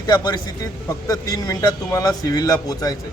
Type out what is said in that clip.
त्या परिस्थितीत फक्त 3 मिनिटात तुम्हाला सिव्हिलला पोचायचं आहे.